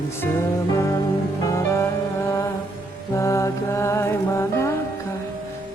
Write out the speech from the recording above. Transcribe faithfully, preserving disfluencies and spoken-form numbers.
Sementara bagaimanakah?